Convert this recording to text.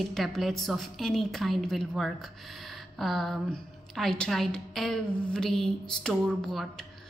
Tablets of any kind will work. I tried every store-bought.